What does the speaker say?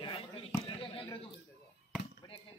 बढ़िया खेल रहे हो तुम, बढ़िया खेल।